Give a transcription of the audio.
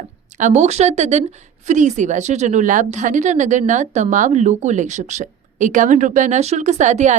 આ મોક્ષ તદ્દન ફ્રી સેવા છે, જેનો લાભ ધાનેરા નગરના તમામ લોકો લઈ શકશે. 51 રૂપિયાના શુલ્ક સાથે.